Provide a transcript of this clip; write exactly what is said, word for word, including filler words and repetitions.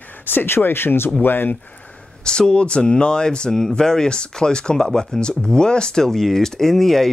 Situations when swords and knives and various close combat weapons were still used in the age.